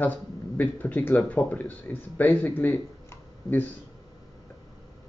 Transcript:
Has bit particular properties. It's basically this.